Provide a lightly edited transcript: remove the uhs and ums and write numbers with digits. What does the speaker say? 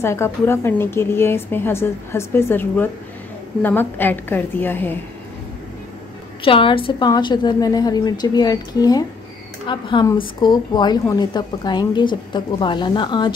जायका पूरा करने के लिए इसमें हस्ब ज़रूरत नमक ऐड कर दिया है। 4 से 5 अदद मैंने हरी मिर्ची भी ऐड की हैं। अब हम इसको बॉईल होने तक पकाएंगे जब तक उबाला ना आ।